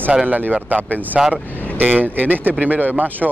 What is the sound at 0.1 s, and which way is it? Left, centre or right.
Speech, right.